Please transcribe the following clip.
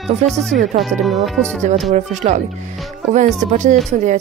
De flesta som vi pratade med var positiva till våra förslag och Vänsterpartiet funderar.